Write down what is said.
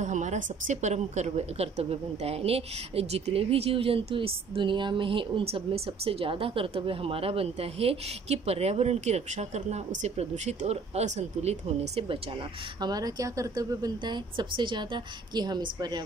हमारा सबसे परम कर्तव्य बनता है। यानी जितने भी जीव जंतु इस दुनिया में हैं उन सब में सबसे ज़्यादा कर्तव्य हमारा बनता है कि पर्यावरण की रक्षा करना, उसे प्रदूषित और असंतुलित होने से बचाना। हमारा क्या कर्तव्य बनता है सबसे ज़्यादा कि हम इस पर्यावरण।